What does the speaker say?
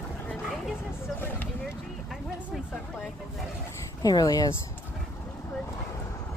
Angus has so much energy. I Winston's so playful. He really is.